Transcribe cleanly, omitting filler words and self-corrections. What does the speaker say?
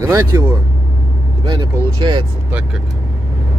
Гнать его у тебя не получается, так как